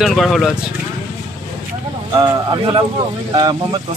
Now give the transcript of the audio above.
করা হলো আজ। আমি হলাম মোহাম্মদ।